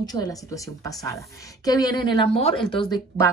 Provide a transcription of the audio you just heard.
Mucho de la situación pasada. ¿Qué viene en el amor? El 2 de